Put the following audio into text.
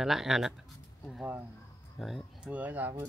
Lại ăn ạ. Vâng. Đấy. Vừa giá vừa.